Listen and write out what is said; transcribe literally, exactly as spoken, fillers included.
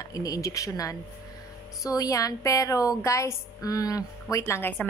Ini-injectionan. So, yan. Pero, guys, mm, wait lang guys.